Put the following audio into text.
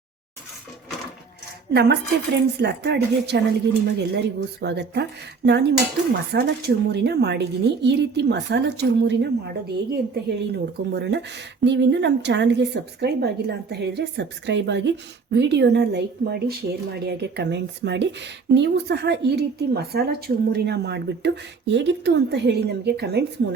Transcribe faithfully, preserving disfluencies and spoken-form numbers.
ನಮಸ್ತೆ ಫ್ರೆಂಡ್ಸ್, ಲತಾ ಅಡುಗೆ ಚಾನಲ್ಗೆ ನಿಮಗೆಲ್ಲರಿಗೂ ಸ್ವಾಗತ. ನಾನಿವತ್ತು ಮಸಾಲ ಚುರುಮುರಿನ ಮಾಡಿದ್ದೀನಿ. ಈ ರೀತಿ ಮಸಾಲ ಚುರುಮುರಿನ ಮಾಡೋದು ಹೇಗೆ ಅಂತ ಹೇಳಿ ನೋಡ್ಕೊಂಬರೋಣ. ನೀವಿನ್ನೂ ನಮ್ಮ ಚಾನಲ್ಗೆ ಸಬ್ಸ್ಕ್ರೈಬ್ ಆಗಿಲ್ಲ ಅಂತ ಹೇಳಿದರೆ ಸಬ್ಸ್ಕ್ರೈಬ್ ಆಗಿ, ವಿಡಿಯೋನ ಲೈಕ್ ಮಾಡಿ, ಶೇರ್ ಮಾಡಿ, ಹಾಗೆ ಕಮೆಂಟ್ಸ್ ಮಾಡಿ. ನೀವು ಸಹ ಈ ರೀತಿ ಮಸಾಲ ಚುರುಮುರಿನ ಮಾಡಿಬಿಟ್ಟು ಹೇಗಿತ್ತು ಅಂತ ಹೇಳಿ ನಮಗೆ ಕಮೆಂಟ್ಸ್ ಮೂಲಕ.